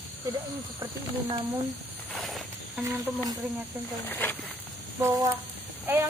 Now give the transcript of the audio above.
Tidak ingin seperti ini, namun hanya untuk memperingatkan kalian saja bahwa Eyang.